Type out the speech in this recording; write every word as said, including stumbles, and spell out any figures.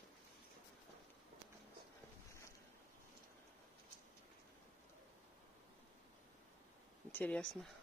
Интересно.